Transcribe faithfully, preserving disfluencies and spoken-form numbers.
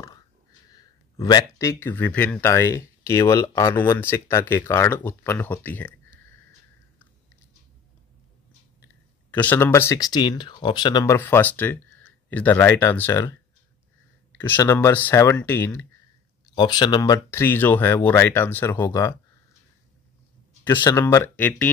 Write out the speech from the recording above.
वैयक्तिक विभिन्नताएं केवल आनुवंशिकता के कारण उत्पन्न होती है। Question number sixteen, option number first is the right answer. Question number seventeen, option number three जो है वो राइट आंसर होगा। Question number eighteen.